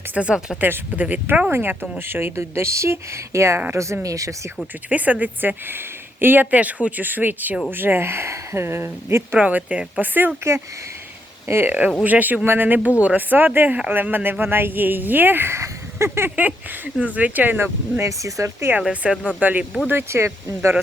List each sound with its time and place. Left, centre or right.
0.1 s speech: centre
0.6 s speech: right
4.9 s speech: right
9.4 s speech: right
11.4 s speech: right
12.0 s speech: right
17.2 s speech: right
18.0 s speech: right
18.8 s speech: centre
19.4 s speech: right
19.9 s speech: right